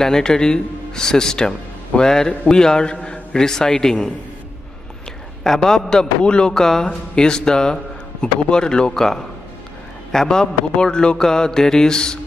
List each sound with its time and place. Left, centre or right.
0.0 s a man's voice: centre
5.4 s a man's voice: centre
6.5 s speech: centre
8.9 s a man's voice: centre